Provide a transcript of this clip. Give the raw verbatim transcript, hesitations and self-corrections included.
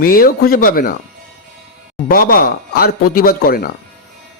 মেয়েও খুঁজে পাবে না। বাবা আর প্রতিবাদ করে না।